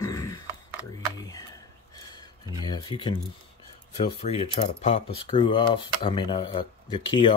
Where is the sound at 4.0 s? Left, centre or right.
Left.